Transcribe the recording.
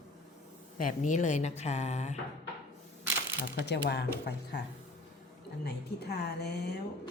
แบบนี้เลยนะคะ เราก็จะวางไปค่ะ อันไหนที่ทาแล้ว